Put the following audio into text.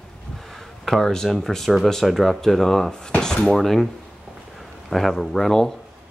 Car is in for service. I dropped it off this morning. I have a rental.